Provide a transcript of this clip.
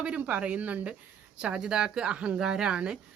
പറയുന്നുണ്ട് ഷാജിദാക്ക് അഹങ്കാരമാണ്.